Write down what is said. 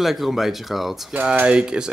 Lekker ontbijtje gehaald. Kijk eens.